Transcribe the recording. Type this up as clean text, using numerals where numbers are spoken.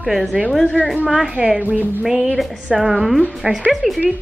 Because it was hurting my head. We made some Rice Krispie treats.